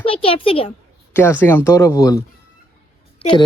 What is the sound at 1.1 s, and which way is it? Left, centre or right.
A woman's voice, centre.